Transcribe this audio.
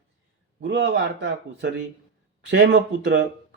गृहवार्ता कुसरी, क्षेमपुत्र.